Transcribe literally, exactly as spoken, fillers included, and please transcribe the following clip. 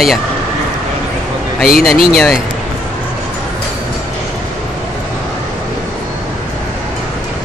Allá. Ahí hay una niña, ve.